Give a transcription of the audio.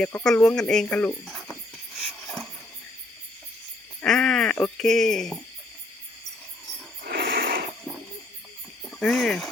ดี๋ยวเขาก็ล้วงกันเองค่ะลูก โอเค เออ